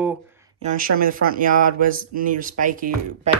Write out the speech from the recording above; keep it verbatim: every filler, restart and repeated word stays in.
You know, show me the front yard, where's the nearest bakery,